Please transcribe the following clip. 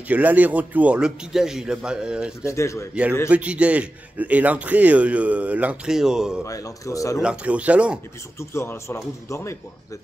L'aller-retour, le petit-déj, Le petit-déj, ouais. Il y a le petit-déj et l'entrée au salon. L'entrée au salon. Et puis surtout que sur la route, vous dormez, quoi.